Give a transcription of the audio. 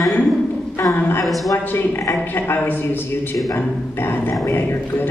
I was watching, I always use YouTube, I'm bad that way, you're good.